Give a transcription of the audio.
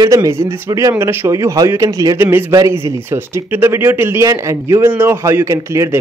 The maze. In this video I'm gonna show you how you can clear the maze very easily, so stick to the video till the end and you will know how you can clear the